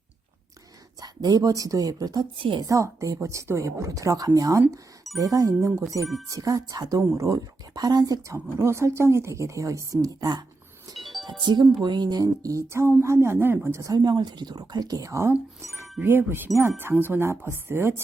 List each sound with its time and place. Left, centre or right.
0.9 s speech: right
2.6 s a woman's voice: right
8.5 s a woman's voice: right
10.9 s music: centre
11.3 s a woman's voice: right
13.9 s a woman's voice: right
15.6 s music: right
16.0 s a woman's voice: right